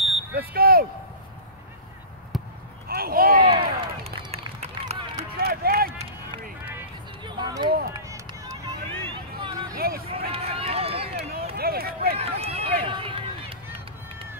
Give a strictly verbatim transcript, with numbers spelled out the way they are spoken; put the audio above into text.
Let's go! Oh! Good try, Brian! Come on, Noah. No, it's sprint. No, it's sprint. Sprint.